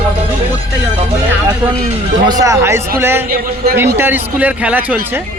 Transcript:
এখন ধোসা হাই স্কুলে ইন্টার স্কুলের খেলা চলছে।